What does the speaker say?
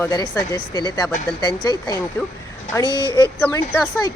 वगैरे सजेस्ट केले, त्याबद्दल त्यांचेही thank you. आणि एक कमेंट तर असं आहे.